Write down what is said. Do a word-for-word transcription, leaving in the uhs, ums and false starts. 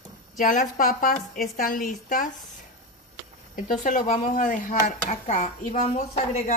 Ya las papas están listas. Entonces lo vamos a dejar acá y vamos a agregar.